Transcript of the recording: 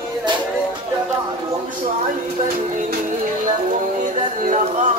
اتبعتم شعيبا إنكم إذا.